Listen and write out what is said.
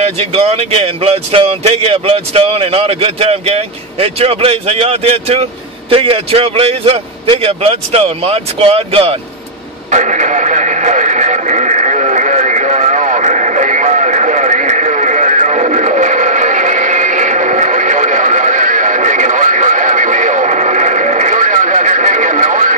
Magic gone again, Bloodstone. Take care, Bloodstone, and all the good time gang. Hey, Trailblazer, y'all there too? Take care, Trailblazer. Take care, Bloodstone. Mod Squad gone. You sure got it going on. Hey, Mod Squad, you sure got it on. Showdown's out there taking orders for a Happy Meal. Showdown's out there taking orders.